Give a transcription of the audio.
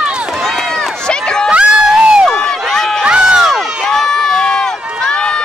Shake it. Go! Go!